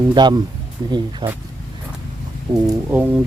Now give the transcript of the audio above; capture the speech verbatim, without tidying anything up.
ดำนี่ครับ ปู่องค์